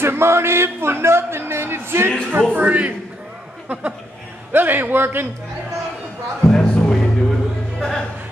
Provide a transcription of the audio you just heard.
Your money for nothing and your chicks for free. That ain't working. That's the way you do it.